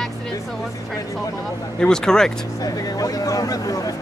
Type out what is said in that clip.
Accident, so it wants to turn itself off. It was correct.